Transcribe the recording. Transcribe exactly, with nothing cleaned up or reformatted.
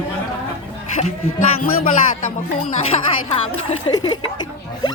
ล้างมือบลาตำบักหุ่งนะอายถาม.